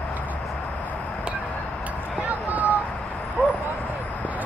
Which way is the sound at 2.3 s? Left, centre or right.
Right.